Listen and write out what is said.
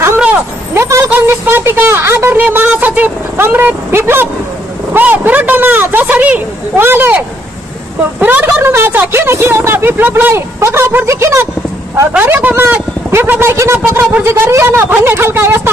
हाम्रो नेपाल कम्युनिस्ट पार्टीका आदरणीय महासचिव कमरेड विप्लवको विरुद्धमा जसरी उहाँले विरोध गर्नुभएको छ, किनकि एउटा विप्लवलाई पक्राउ पुर्जी किन गरेकोमा विप्लवलाई किन पक्राउ पुर्जी गरिएन भन्ने खालका यस्ता।